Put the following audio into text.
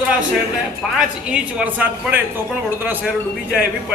વડોદરા શહેરને 5 ઇંચ વરસાદ પડે તો પણ વડોદરા શહેર ડૂબી જાય એવી.